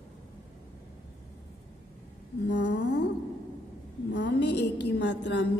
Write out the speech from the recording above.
म में ए की मात्रा।